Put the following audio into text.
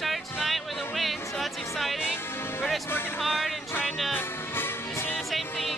Started tonight with a win, so that's exciting. We're just working hard and trying to just do the same thing.